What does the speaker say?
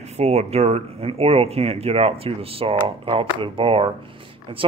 full of dirt, and oil can't get out through the saw, out to the bar. And